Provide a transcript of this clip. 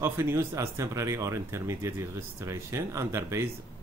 Often used as temporary or intermediate restoration under base.